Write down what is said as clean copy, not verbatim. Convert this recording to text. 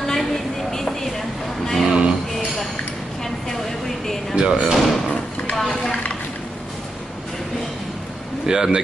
Night busy, busy นะ Night okay, but cancel every day นะ Yeah. Yeah,